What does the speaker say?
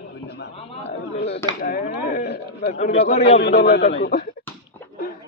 Bakor bakor yamdo taku.